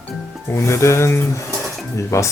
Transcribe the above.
오늘은 이